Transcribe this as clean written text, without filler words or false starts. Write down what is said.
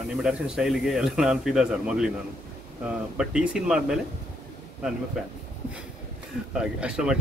ನಿಮ್ಮ ಡೈರೆಕ್ಷನ್ ಸ್ಟೈಲಿಗೆ ಎಲ್ಲ ನಾನು ಫಿದಾ ಸರ್ ಮೊದಲಿಗೆ ನಾನು. ಬಟ್ ಈ ಸಿನಿಮಾ ಆದಮೇಲೆ ನಾನು ನಿಮ್ಮ ಫ್ಯಾನ್. ಹಾಗೆ ಅಷ್ಟರ ಮಟ್ಟಿಗೆ.